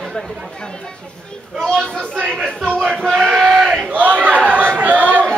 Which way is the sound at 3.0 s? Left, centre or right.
Centre.